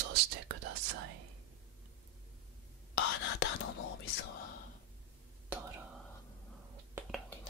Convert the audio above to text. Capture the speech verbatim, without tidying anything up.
像してください。あなたの脳みそはドロドロに。